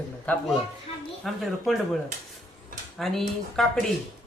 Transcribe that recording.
थापुळ. आमच्याकडे पंडबळ आणि काकडी.